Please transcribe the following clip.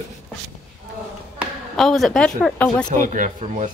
Oh, is it Bedford? Oh, West Telegraph from West.